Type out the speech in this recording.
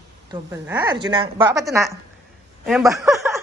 Double lah Arjuna. Bawa apa tuh, Nak? Bawa.